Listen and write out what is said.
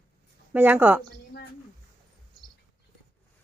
แม่ยังเกาะ อันนี้มัน